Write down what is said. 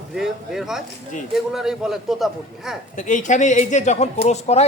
বের হয়, এগুলারই বলে তোতাপুরি। হ্যাঁ, এইখানে এই যে যখন ক্রস করা।